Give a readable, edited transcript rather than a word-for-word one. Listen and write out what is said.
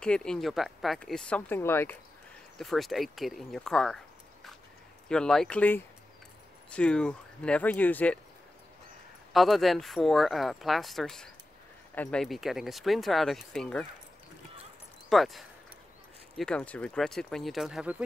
Kit in your backpack is something like the first aid kit in your car. You're likely to never use it other than for plasters and maybe getting a splinter out of your finger. But you're going to regret it when you don't have it with.